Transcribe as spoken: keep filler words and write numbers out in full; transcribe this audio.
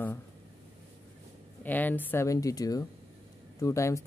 And seventy-two, two times.